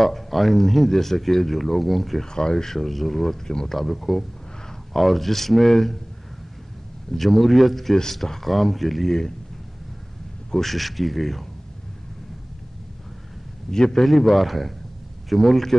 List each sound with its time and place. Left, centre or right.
0.0 s speech: centre
2.3 s speech: centre
3.4 s speech: centre
3.7 s speech: centre
7.1 s speech: centre
10.5 s speech: centre
13.7 s speech: centre
14.0 s speech: centre